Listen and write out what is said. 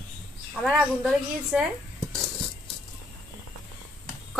আমার আগুন ধরে গিয়েছে।